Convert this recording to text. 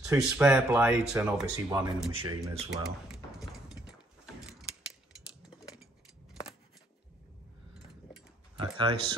Two spare blades and obviously one in the machine as well. Okay, so.